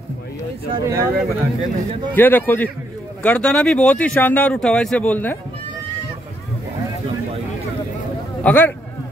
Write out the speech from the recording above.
ये देखो जी, गर्दना भी बहुत ही शानदार उठा हुआ है, इसे बोल रहे हैं। अगर।